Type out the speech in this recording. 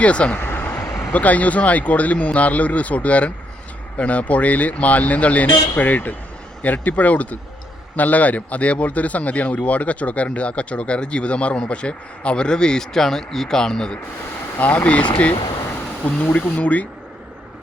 കേസാണ്. ഇപ്പോൾ കഴിഞ്ഞ ദിവസം ഹൈക്കോടതിയിൽ മൂന്നാറിലെ ഒരു റിസോർട്ടുകാരൻ പുഴയിൽ മാലിന്യം തള്ളിയതിന് പിഴയിട്ട് ഇരട്ടിപ്പിഴ കൊടുത്ത്. നല്ല കാര്യം. അതേപോലത്തെ ഒരു സംഗതിയാണ്. ഒരുപാട് കച്ചവടക്കാരുണ്ട്. ആ കച്ചവടക്കാരുടെ ജീവിതമാർഗമാണ്. പക്ഷേ അവരുടെ വേസ്റ്റാണ് ഈ കാണുന്നത്. ആ വേസ്റ്റ് കുന്നുകൂടി കുന്നുകൂടി.